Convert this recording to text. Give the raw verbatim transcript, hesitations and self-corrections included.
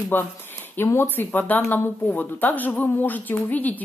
Эмоции по данному поводу. Также вы можете увидеть.